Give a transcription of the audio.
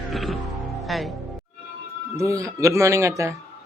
Hi. Good morning అత్త.